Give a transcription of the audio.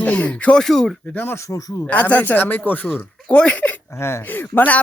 শ্বশুর। এটা আমার শ্বশুর। আচ্ছা আচ্ছা। আমি কসুর। কই? হ্যাঁ। মানে।